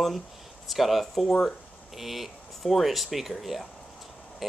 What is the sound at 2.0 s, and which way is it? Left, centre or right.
Speech, centre.